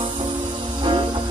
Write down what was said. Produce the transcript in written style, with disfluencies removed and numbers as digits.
(no speech)